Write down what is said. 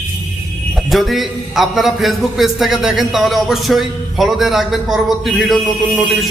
যদি আপনারা Facebook page থেকে দেখেন তাহলে অবশ্যই ফলো দিয়ে রাখবেন পরবর্তী ভিডিও নতুন নোটিফিকেশন।